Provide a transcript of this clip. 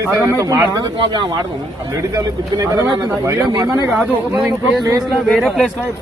అర్థమవుతుందా? मारते तो आप यहाँ मार दूं, अब लेडीज वाले कुछ भी नहीं करेगा। అర్థమవుతుందా? ఈడ మేమనే కాదు, నువ్వు ఇంకో ప్లేస్ లో, వేరే ప్లేస్ లో.